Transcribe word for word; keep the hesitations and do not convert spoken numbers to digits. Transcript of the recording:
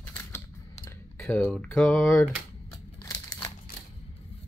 Code card.